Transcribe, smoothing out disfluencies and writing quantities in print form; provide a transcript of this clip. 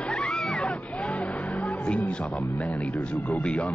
These are the man-eaters who go beyond.